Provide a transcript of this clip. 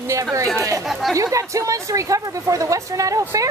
Never again. You've got 2 months to recover before the Western Idaho Fair.